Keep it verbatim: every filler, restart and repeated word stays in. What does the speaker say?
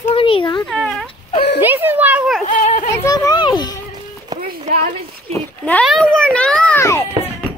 Funny, this is why we're. It's okay. We're savage. No, we're not.